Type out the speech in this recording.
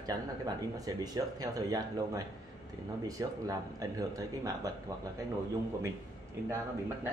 Chắn là cái bản in nó sẽ bị xước theo thời gian lâu ngày thì nó bị xước làm ảnh hưởng tới cái mã vạch hoặc là cái nội dung của mình in ra nó bị mất nét.